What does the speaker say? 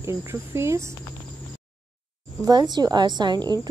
interface. Once you are signed into